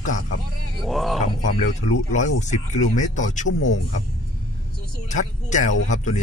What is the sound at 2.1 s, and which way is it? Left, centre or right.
Speech, centre.